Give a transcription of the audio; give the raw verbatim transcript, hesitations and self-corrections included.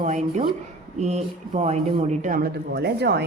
പോയിന്റും ഈ പോയിന്റും കൂടിയിട്ട് നമ്മളിതുപോലെ ജോയിൻ.